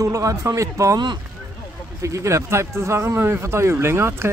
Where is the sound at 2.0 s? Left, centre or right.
Right.